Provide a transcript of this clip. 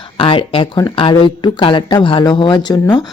আর এখন আরও একটু কালারটা ভালো হওয়ার জন্য।